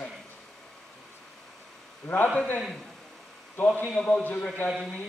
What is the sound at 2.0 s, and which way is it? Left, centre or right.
Speech, left.